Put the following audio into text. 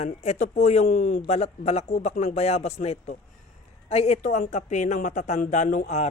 Ito po yung balakubak ng bayabas na ito. Ay ito ang kape ng matatanda nung araw.